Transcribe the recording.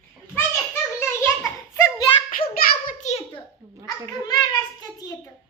म्हणजे सगळं येतं, सगळं अख्खं गावच येतं, अख्खं महाराष्ट्रात येतं.